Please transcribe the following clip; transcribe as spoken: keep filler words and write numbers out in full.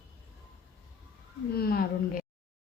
मारून घ्या.